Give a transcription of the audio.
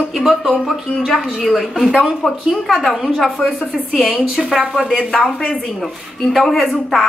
e botou um pouquinho de argila. Então um pouquinho cada um já foi o suficiente pra poder dar um pezinho. Então o resultado